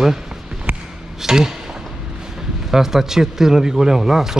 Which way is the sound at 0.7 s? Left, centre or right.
Right.